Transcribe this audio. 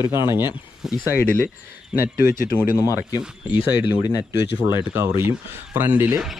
ഒരു കാണെങ്കിൽ ഈ സൈഡിൽ നെറ്റ് വെച്ചിട്ടും കൂടി ഒന്ന് മറയ്ക്കും. ഈ സൈഡിലും കൂടി നെറ്റ് വെച്ച് ഫുള്ളായിട്ട് കവർ ചെയ്യും. ഫ്രണ്ടിൽ